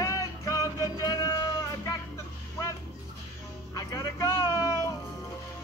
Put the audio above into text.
Can't come to dinner. I got the sweats. I gotta go.